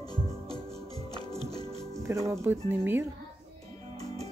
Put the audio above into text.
Первобытный мир.